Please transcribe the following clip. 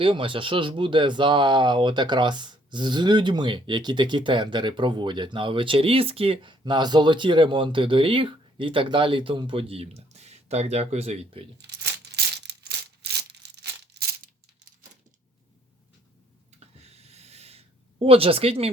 Дивимося, що ж буде за от якраз з людьми, які такі тендери проводять на овочерізки, на золоті ремонти доріг і так далі і тому подібне. Так, дякую за відповіді. Отже, скажіть мені,